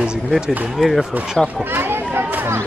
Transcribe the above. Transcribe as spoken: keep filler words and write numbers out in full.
Designated an area for charcoal and.